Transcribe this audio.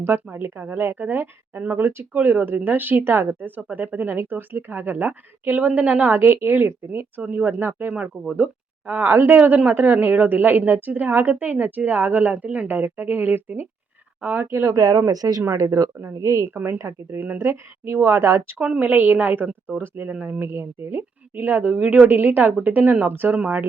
ಬಾತ್ ಮಾಡಲಿಕ್ಕಾಗಲ್ಲ, ಯಾಕಂದರೆ ನನ್ನ ಮಗಳು ಚಿಕ್ಕವಳಿರೋದ್ರಿಂದ ಶೀತ ಆಗುತ್ತೆ. ಸೊ ಪದೇ ಪದೇ ನನಗೆ ತೋರಿಸ್ಲಿಕ್ಕೆ ಆಗಲ್ಲ. ಕೆಲವೊಂದು ನಾನು ಹಾಗೆ ಹೇಳಿರ್ತೀನಿ, ಸೊ ನೀವು ಅದನ್ನ ಅಪ್ಲೈ ಮಾಡ್ಕೋಬೋದು. ಅಲ್ಲದೆ ಇರೋದನ್ನು ಮಾತ್ರ ನಾನು ಹೇಳೋದಿಲ್ಲ. ಇದನ್ನ ಹಚ್ಚಿದ್ರೆ ಆಗುತ್ತೆ, ಇದನ್ನ ಹಚ್ಚಿದ್ರೆ ಆಗೋಲ್ಲ ಅಂತೇಳಿ ನಾನು ಡೈರೆಕ್ಟಾಗಿ ಹೇಳಿರ್ತೀನಿ. ಕೆಲವೊಬ್ರು ಯಾರೋ ಮೆಸೇಜ್ ಮಾಡಿದರು ನನಗೆ, ಈ ಕಮೆಂಟ್ ಹಾಕಿದರು, ಏನಂದರೆ ನೀವು ಅದು ಹಚ್ಕೊಂಡ್ಮೇಲೆ ಏನಾಯಿತು ಅಂತ ತೋರಿಸ್ಲಿಲ್ಲ ನಮಗೆ ಅಂತೇಳಿ. ಇಲ್ಲ, ಅದು ವೀಡಿಯೋ ಡಿಲೀಟ್ ಆಗಿಬಿಟ್ಟಿದೆ, ನಾನು ಅಬ್ಸರ್ವ್ ಮಾಡಲಿಲ್ಲ.